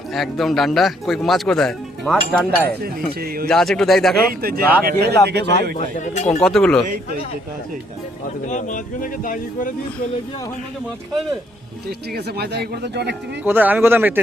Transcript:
একদম ডান্ডা। কই মাছ কোথায়? মাছ ডান্ডায়। যা আছে একটু দেখ, দেখো। কতগুলো? কোথায়? আমি কোথায়?